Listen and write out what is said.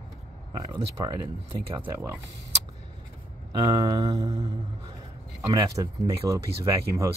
All right, well, this part I didn't think out that well. I'm gonna have to make a little piece of vacuum hose.